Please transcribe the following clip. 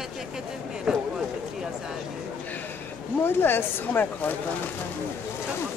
Miért nem volt, hogy ki az árnyék? Majd lesz, ha meghaltam.